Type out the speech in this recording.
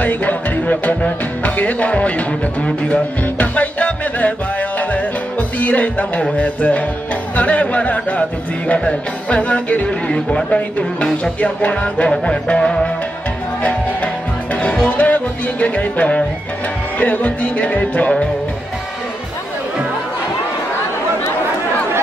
Aigua tene akĩgoro igunde kundiga na maita mĩthemba yothe gũtirĩ itamuhete na rĩu arenda tũtigane wega kĩrĩrĩ kwa andũ aitũ cokia mũrango mwendwa mũthĩ gũtingĩgĩito gĩgũtingĩgĩito.